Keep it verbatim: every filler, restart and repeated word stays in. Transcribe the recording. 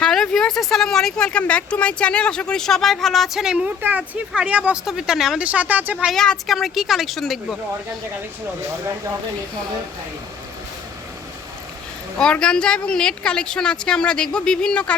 Hello viewers, আসসালামু আলাইকুম, welcome back to my channel. আশা করি সবাই ভালো আছেন। এই মুহূর্তে আছি ফারিয়া বস্ত্রবিতানে, আমাদের সাথে আছে ভাইয়া। আজকে আমরা কি কালেকশন দেখব? অর্গানজা কালেকশন হবে, অর্গানজা হবে, নেট হবে। অর্গানজা এবং নেট কালেকশন আজকে আমরা দেখব বিভিন্ন।